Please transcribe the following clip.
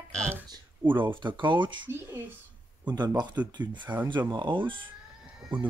Oder auf der Couch. Wie ich. Und dann macht ihr den Fernseher mal aus. Und dann